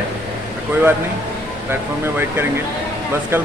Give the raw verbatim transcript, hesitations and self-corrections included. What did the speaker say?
कोई बात नहीं, प्लेटफॉर्म में वेट करेंगे बस कल।